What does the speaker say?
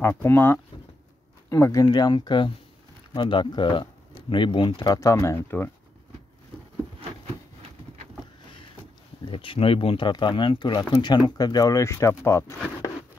Acum mă gândeam că, mă, dacă nu-i bun tratamentul, deci nu-i bun tratamentul, atunci nu cădeau la ăștia patru.